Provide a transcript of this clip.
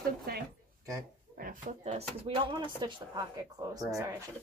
Good thing. Okay. We're going to flip this because we don't want to stitch the pocket closed. I'm sorry, I should have.